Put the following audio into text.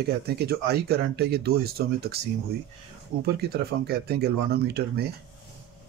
कहते हैं कि जो I current है ये दो हिस्सों में तकसीम हुई। ऊपर की तरफ हम कहते हैं गैल्वानोमीटर में।